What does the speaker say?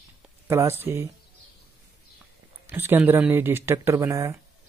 Class से ही। उसके अंदर हमने डिस्ट्रक्टर बनाया।